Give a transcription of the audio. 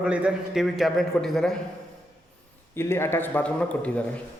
ಇದೆ, TV cabinet ಕೊಟ್ಟಿದ್ದಾರೆ. ಇಲ್ಲಿ ಅಟ್ಯಾಚ್ ಬಾತ್ರೂಮ್ನ ಕೊಟ್ಟಿದ್ದಾರೆ.